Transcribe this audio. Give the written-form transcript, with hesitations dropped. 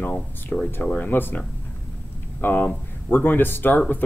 Storyteller and listener. We're going to start with the